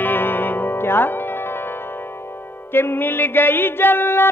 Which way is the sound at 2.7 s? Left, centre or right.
Left.